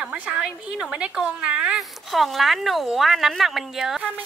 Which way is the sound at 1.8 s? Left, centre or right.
Centre.